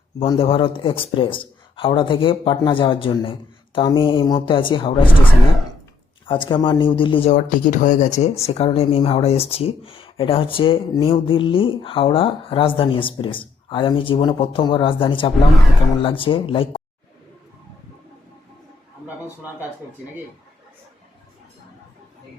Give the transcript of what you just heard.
Vande Bharat express Howrah থেকে পাটনা যাওয়ার জন্যে। তো আমি এই মুহূর্তে আছি হাওড়া স্টেশনে। আজকে আমার নিউ দিল্লি যাওয়ার টিকিট হয়ে গেছে, সে কারণে আমি হাওড়া এসেছি। এটা হচ্ছে নিউ দিল্লি হাওড়া রাজধানী এক্সপ্রেস। আজ আমি জীবনে প্রথমবার রাজধানী চাপলাম, তো কেমন লাগছে লাইক। আমরা এখন সোনার কাজ করছি নাকি?